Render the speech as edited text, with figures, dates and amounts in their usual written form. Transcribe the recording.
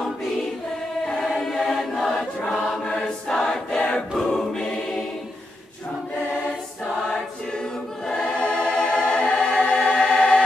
Be and then the drummers start their booming, trumpets start to play.